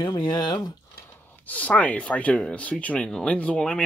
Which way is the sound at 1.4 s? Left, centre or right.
Left.